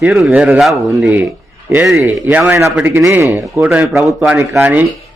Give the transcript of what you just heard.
తీరు వేరుగా ఉంది. ఏది ఏమైనప్పటికీ కూటమి ప్రభుత్వానికి కానీ